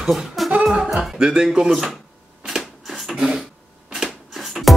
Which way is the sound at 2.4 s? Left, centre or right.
Centre.